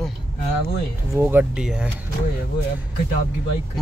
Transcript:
हाँ, वो है। वो गड्डी है। वो है, वो है। अब किताब की बाइक।